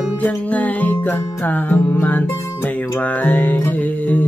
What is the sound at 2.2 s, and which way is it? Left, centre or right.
Music, left.